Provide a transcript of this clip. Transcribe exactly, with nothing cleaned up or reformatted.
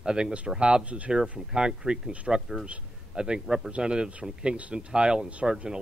I think Mister Hobbs is here from Concrete Constructors. I think representatives from Kingston Tile and Sergeant